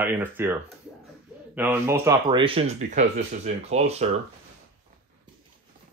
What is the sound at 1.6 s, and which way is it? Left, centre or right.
Speech, centre.